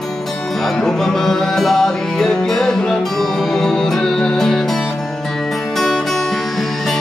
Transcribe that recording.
Allumami la via e Pietrattore.